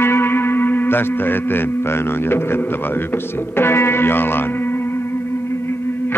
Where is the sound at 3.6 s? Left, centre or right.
Left.